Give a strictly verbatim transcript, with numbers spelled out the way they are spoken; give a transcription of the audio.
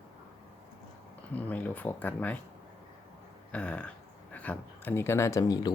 ไม่รู้โฟกัสไหม อ่า นะครับ อันนี้ก็น่าจะมีรู